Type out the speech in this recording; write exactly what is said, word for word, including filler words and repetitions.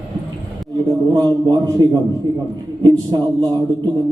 യുടെ നൂറാം വാർഷികം ഇൻഷാ അല്ലാഹ് അടുത്തു തന്നെ.